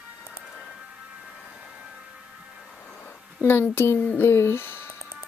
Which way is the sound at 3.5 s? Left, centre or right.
Left.